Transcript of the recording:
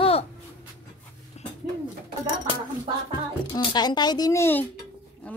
Oh. Para kang bata. Kain tayo din eh.